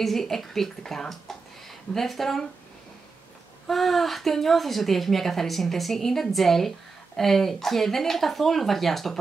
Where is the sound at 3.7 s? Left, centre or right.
Centre.